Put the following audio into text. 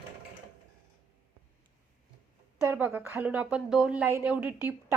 तर बघा, खालून आपण 2 लाईन एवढी टीप.